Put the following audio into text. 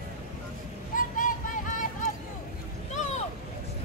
Can take my eyes off you. Two.